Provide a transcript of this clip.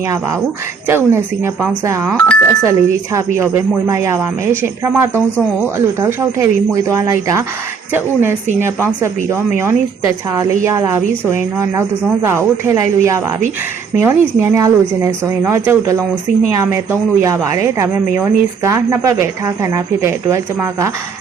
ရပါဘူး။ကြက်ဥနဲ့ဆီနဲ့ပေါင်းစပ်အောင်အစက်အစက်လေးတွေချပြီးတော့ပဲမှွေမှရပါမယ်ရှင်။ပထမ3ဇွန်းကိုအဲ့လိုတောက်လျှောက်ထည့်ပြီးမှွေသွားလိုက်တာကြက်ဥနဲ့ဆီနဲ့ပေါင်းစပ်ပြီးတော့မယောနီစ်တချာလေးရလာပြီဆိုရင်တော့နောက်တစ်ဇွန်းစာကိုထည့်လိုက်လို့ရပါပြီ။မယောနီစ်များများလိုချင်တယ်ဆိုရင်တော့ကြက်ဥတစ်လုံးကိုဆီ200မဲသုံးလို့ရပါတယ်။ဒါပေမဲ့မယောနီစ်ကနှစ်ပတ်ပဲထားခံတာဖြစ်တဲ့အတွက်ကျမက